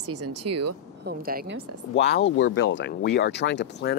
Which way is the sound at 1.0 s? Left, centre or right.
Right.